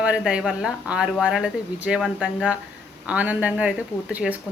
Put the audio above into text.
వారి దయ వల్ల 6 వారాలు అయితే విజయవంతంగా ఆనందంగా అయితే పూర్తి చేసుకున్నాను.